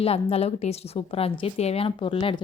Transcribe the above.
அந்த அளவுக்கு டேஸ்ட்டு சூப்பராக இருந்துச்சு. தேவையான பொருளை எடுத்து.